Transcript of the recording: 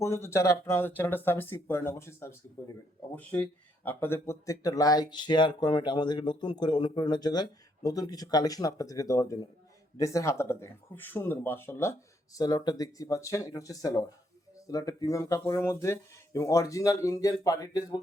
পর্যন্ত যারা আপনারা আমাদের চ্যানেলটা সাবস্ক্রাইব করেন, অবশ্যই সাবস্ক্রাইব করে নেবেন। অবশ্যই আপনাদের প্রত্যেকটা like, share, comment আমাদেরকে নতুন করে অনুপ্রেরণা যোগায় নতুন কিছু কালেকশন আপনাদেরকে দেওয়ার জন্য। ড্রেসের হাতাটা দেখেন, খুব সুন্দর মাশাআল্লাহ। সালোয়ারটা দেখতে পাচ্ছেন, এটা হচ্ছে সালোয়ার। সালোয়ারটা প্রিমিয়াম কাপড়ের মধ্যে এবং original Indian party dress.